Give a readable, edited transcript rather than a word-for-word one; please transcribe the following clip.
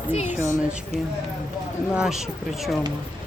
Дівчоночки. Наші причому.